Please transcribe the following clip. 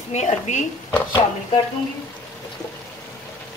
इसमें अरबी शामिल कर दूंगी।